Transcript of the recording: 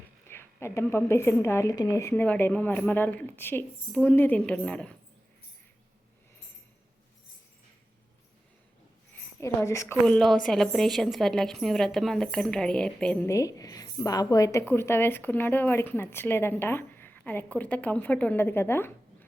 పెద్దమ్మ పంపేసిన గారెలు తినేసింది. వాడేమో మరమరాలు ఇచ్చి బూందీ తింటున్నాడు. ఈరోజు స్కూల్లో సెలబ్రేషన్స్ వరలక్ష్మి వ్రతం, అందుకని రెడీ అయిపోయింది. బాబు అయితే కుర్తా వేసుకున్నాడు, వాడికి నచ్చలేదంట. అదే కుర్తా కంఫర్ట్ ఉండదు కదా.